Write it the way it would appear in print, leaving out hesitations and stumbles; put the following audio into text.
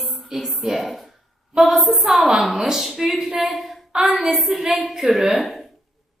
X, Y. Babası sağlammış, büyük R, annesi renk körü.